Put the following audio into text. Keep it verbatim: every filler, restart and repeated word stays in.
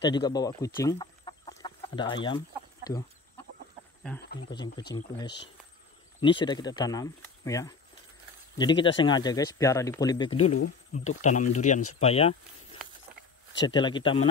Kita juga bawa kucing, ada ayam tuh ya, ini kucing-kucingku guys. Ini sudah kita tanam ya. Jadi kita sengaja guys piara di polybag dulu untuk tanam durian supaya setelah kita menanam.